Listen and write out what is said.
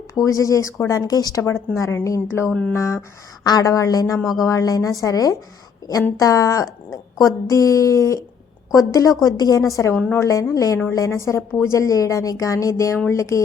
పూజ చేసుకోవడానికే ఇష్టపడుతున్నారండి. ఇంట్లో ఉన్న ఆడవాళ్ళైనా మగవాళ్ళైనా సరే ఎంత కొద్దిలో కొద్దిగైనా సరే, ఉన్నోళ్ళైనా లేనోళ్ళైనా సరే పూజలు చేయడానికి కానీ దేవుళ్ళకి.